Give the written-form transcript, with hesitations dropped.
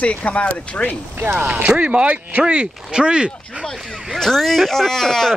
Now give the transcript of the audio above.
See it come out of the tree. God. Tree, Mike. Tree. Tree. Tree might be good. Tree.